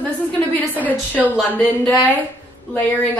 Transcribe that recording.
This is gonna be just like a chill London day, layering